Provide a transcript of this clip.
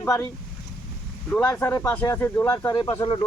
বাড়ি ডোলার চারের পাশে আছে, ডোলার চারের পাশে হলো।